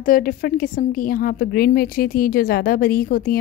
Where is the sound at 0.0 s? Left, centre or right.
Left.